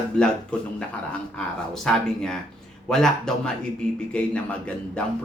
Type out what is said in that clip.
Vlog ko nung nakaraang araw. Sabi niya, wala daw maibibigay na magandang